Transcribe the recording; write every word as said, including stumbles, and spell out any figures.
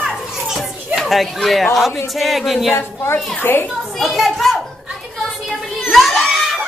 Heck yeah. I'll be tagging you. Best part, the cake. Okay, go. I can go see Emily.